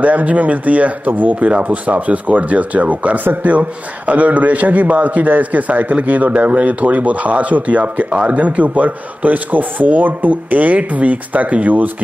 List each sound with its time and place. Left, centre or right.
0.0 s speech: right
1.5 s a man's voice: right
8.4 s speech: right